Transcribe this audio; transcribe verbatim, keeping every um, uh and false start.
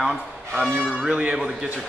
Um, you were really able to get your